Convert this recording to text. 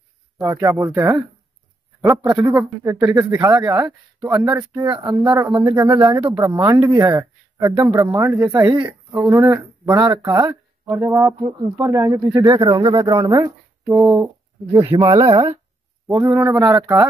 क्या बोलते हैं, मतलब पृथ्वी को एक तरीके से दिखाया गया है। तो अंदर इसके अंदर मंदिर के अंदर जाएंगे तो ब्रह्मांड भी है, एकदम ब्रह्मांड जैसा ही उन्होंने बना रखा है। और जब आप ऊपर जाएंगे, पीछे देख रहे होंगे बैकग्राउंड में, तो जो हिमालय है वो भी उन्होंने बना रखा है।